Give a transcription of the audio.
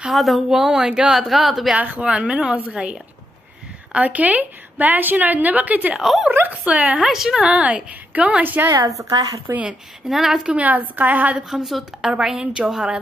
هذا هو، oh my god، غاضب يا اخوان من هو صغير. Okay، بعد شنو عندنا؟ بقية اوه الرقصة هاي، شنو هاي؟ كم أشياء يا أصدقائي حرفيا. هنا عندكم يا أصدقائي هذا ب45 جوهرة.